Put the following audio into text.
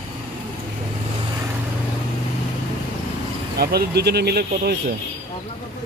আপনাদের দুজনের মিলে কত হয়েছে?